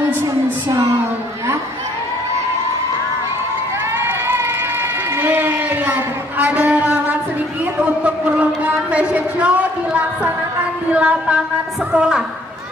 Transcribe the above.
Fashion show ya. Ya, ada ralat sedikit untuk perlombaan fashion show dilaksanakan di lapangan sekolah.